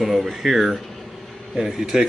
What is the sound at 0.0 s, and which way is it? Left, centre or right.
Speech, centre.